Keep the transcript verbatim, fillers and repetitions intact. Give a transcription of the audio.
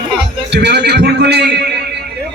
তুমি আমাকে ফোন করলে?